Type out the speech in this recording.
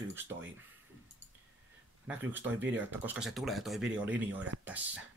Näkyykö toi video, että koska se tulee toi video linjoille tässä?